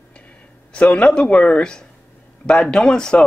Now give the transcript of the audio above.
So in other words, by doing so,